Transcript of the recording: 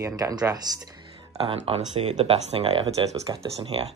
And getting dressed. And honestly, the best thing I ever did was get this in here.